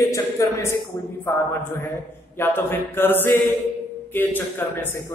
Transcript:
चक्कर में से कोई भी फार्मर जो है, या तो फिर कर्जे के चक्कर में से।